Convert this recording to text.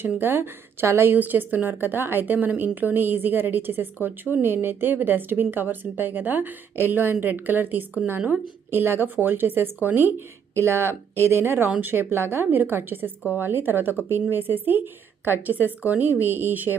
గా చాలా యూజ్ చేస్తున్నారు కదా. అయితే మనం ఇంట్లోనే ఈజీగా రెడీ చేసేసుకోవచ్చు. నేనైతే డస్ట్బిన్ కవర్స్ ఉంటాయి కదా, yellow and red colour తీసుకున్నాను. ఇలాగ ఫోల్డ్ చేసేసుకొని ఇలా ఏదైనా రౌండ్ షేప్ లాగా మీరు కట్ చేసేసుకోవాలి. తర్వాత ఒక పిన్ వేసేసి కట్ చేసేసుకొని ఈ షేప్.